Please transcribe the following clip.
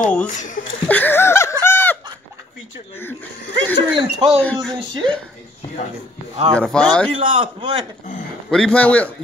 Toes. Featuring toes and shit. You got a 5? He lost, boy. What are you playing with?